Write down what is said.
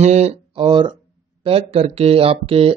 हैं और पैक करके आपके।